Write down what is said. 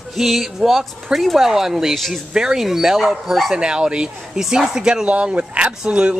He walks pretty well on leash. He's very mellow personality. He seems to get along with absolutely